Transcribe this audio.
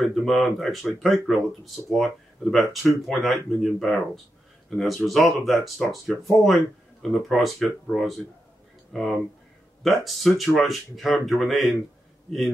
When demand actually peaked relative to supply at about 2.8 million barrels. And as a result of that, stocks kept falling and the price kept rising. That situation came to an end in